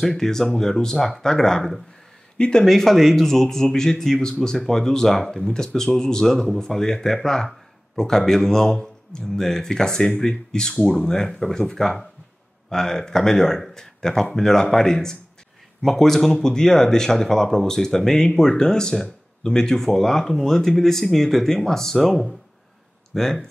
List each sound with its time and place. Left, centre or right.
0.0 s speech: centre
2.3 s speech: centre
2.6 s speech: centre